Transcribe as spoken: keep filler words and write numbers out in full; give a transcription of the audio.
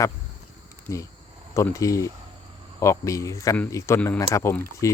ครับ นี่ต้นที่ ออกดีกันอีกต้นหนึ่งนะครับผมที่